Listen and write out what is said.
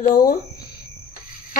هو.